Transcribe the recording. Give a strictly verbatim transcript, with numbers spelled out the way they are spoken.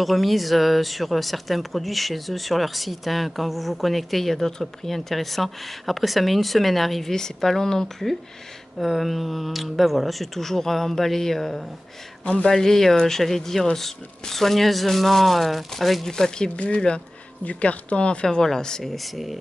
Remise sur certains produits chez eux, sur leur site, hein. Quand vous vous connectez, il y a d'autres prix intéressants. Après, ça met une semaine à arriver, c'est pas long non plus. Euh, ben voilà, c'est toujours emballé, euh, emballé, euh, j'allais dire soigneusement, euh, avec du papier bulle, du carton. Enfin voilà, c'est, c'est...